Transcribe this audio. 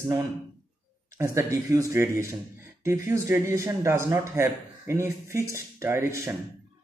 Known as the diffuse radiation. Diffuse radiation does not have any fixed direction.